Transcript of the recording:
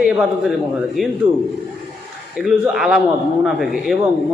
এবাদতের মধ্যে, কিন্তু এগুলো হচ্ছে আলামত মুনাফেকে। এবং।